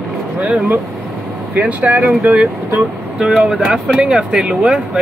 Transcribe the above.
Ja, Fernsteuerung, da ich aber drauflegen auf die Lohe, weil